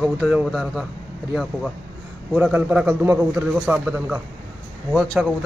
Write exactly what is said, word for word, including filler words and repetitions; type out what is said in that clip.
कबूतर जो मैं बता रहा था हरी आंखों का, पूरा कलपरा कलदुमा कबूतर देखो, साफ बदन का, बहुत अच्छा कबूतर।